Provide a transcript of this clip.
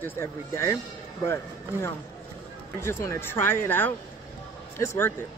This every day, but you know, you just want to try it out. It's worth it.